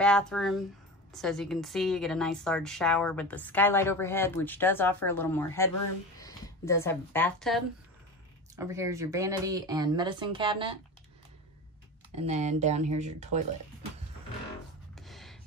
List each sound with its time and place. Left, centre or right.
0.0 s a woman's voice: centre
12.3 s speech: centre
15.0 s a sound: centre